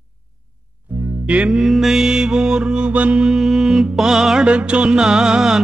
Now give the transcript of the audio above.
என்னை ஒருவன் பாடச் சொன்னான்.